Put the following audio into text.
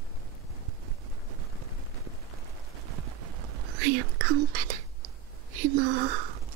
I am confident in all.